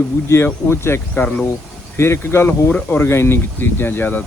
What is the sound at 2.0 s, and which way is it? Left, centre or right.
Speech, left.